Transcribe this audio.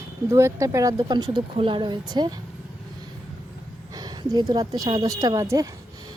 দু একটা প্যারার দোকান শুধু খোলা রয়েছে, যেহেতু রাত্রে 10:30 বাজে।